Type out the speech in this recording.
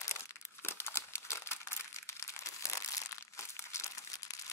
(no speech)